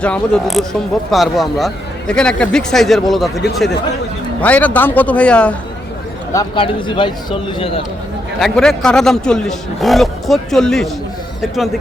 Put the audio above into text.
জানাবো যতদূর সম্ভব পারবো আমরা। এখানে একটা বিগ সাইজের বলদ আছে, বিগ সাইজের। ভাই, এটার দাম কত ভাইয়া? দাম কাটি দিছি ভাই 40,000। একবারে কাটা দাম 40, 2,40,000। একটু।